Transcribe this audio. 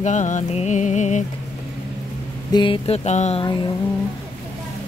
Organic. Dito tayo.